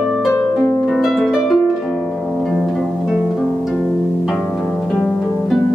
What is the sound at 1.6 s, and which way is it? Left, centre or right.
Harp, centre.